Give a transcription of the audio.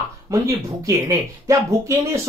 म्हणजे भुकेने, त्या भुकेने.